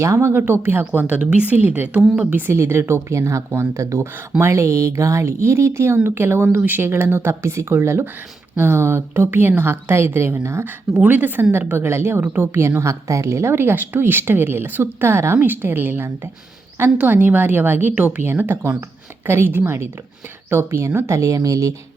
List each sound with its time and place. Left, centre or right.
0.0 s a woman's voice: right
1.0 s a woman's voice: right
2.5 s a woman's voice: right
11.0 s a woman's voice: right
11.9 s a woman's voice: right
15.4 s a woman's voice: right
17.0 s a woman's voice: right